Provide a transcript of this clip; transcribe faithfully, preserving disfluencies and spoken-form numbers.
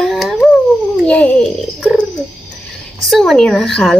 วู้เย้กรึ๊ซึ่งวันนี้นะคะ